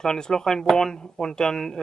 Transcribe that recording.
Kleines Loch reinbohren und dann